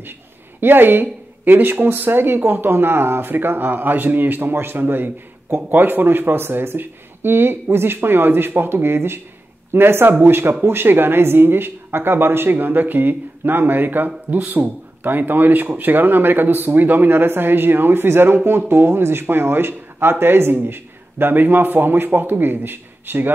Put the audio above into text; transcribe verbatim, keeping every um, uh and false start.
E aí, eles conseguem contornar a África, as linhas estão mostrando aí quais foram os processos, e os espanhóis e os portugueses, nessa busca por chegar nas Índias, acabaram chegando aqui na América do Sul. Tá? Então eles chegaram na América do Sul e dominaram essa região e fizeram um contorno, os espanhóis, até as Índias. Da mesma forma os portugueses chegaram